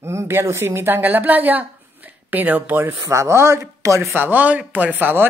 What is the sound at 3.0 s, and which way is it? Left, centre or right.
Speech, right.